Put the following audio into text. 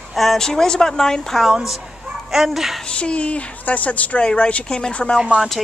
And she weighs about 9 pounds. And she, I said stray, right? She came in from El Monte.